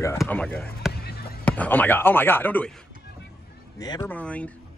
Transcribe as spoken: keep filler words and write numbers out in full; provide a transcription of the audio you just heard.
God. Oh my God. Oh my God. Oh my God. Don't do it. Never mind.